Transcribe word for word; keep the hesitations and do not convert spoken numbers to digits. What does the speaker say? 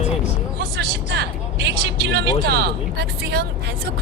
호수 시타 백십 킬로미터. 박스형 단속.